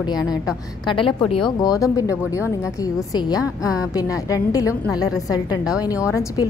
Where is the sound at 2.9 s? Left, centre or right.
Centre.